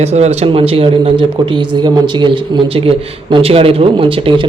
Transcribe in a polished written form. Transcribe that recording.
సుదర్శన్ మంచిగా ఆడిండు అని చెప్పుకోవచ్చు. ఈజీగా మంచిగా ఆడిర్రు, మంచి టెన్షన్.